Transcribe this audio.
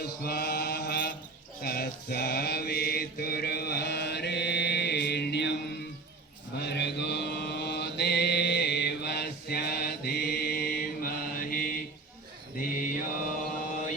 Swaha તત્સવિતુર્વરેણ્યં ભર્ગો Devasya ધીમહિ ધિયો.